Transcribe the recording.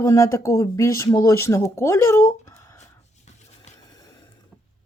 Вона такого більш молочного кольору.